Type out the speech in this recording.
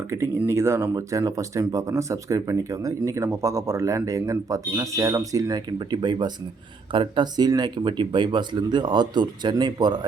Marketing. இன்றைக்கி தான் நம்ம சேனலை ஃபஸ்ட் டைம் பார்க்கணும், சப்ஸ்கிரைப் பண்ணிக்கோங்க. இன்றைக்கி நம்ம பார்க்க போகிற லேண்டு எங்கேன்னு பார்த்தீங்கன்னா சேலம் சீல்நாயக்கன்பட்டி பைபாஸுங்க. கரெக்டாக சீல்நாயக்கன்பட்டி பைபாஸ்லேருந்து ஆத்தூர் சென்னை போகிற